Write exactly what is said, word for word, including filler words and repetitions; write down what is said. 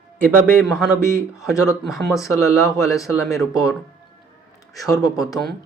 এভাবে মহানবী হজরত মুহাম্মদ সাল্লাল্লাহু আলাইহি সাল্লামের উপর সর্বপ্রথম।